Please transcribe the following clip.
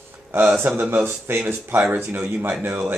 Some of the most famous pirates, you know, you might know, like